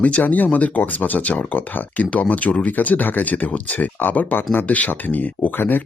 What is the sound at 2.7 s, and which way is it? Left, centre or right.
Speech, left.